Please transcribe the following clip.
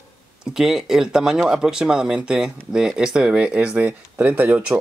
Que el tamaño aproximadamente de este bebé es de 38